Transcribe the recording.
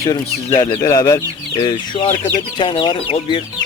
Sizlerle beraber. Şu arkada bir tane var. O bir.